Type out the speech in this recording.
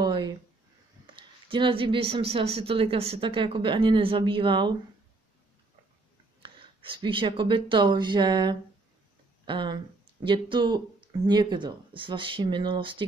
Tímhle tím by jsem se asi tolik asi tak jakoby ani nezabýval. Spíš jakoby to, že je tu někdo z vaší minulosti,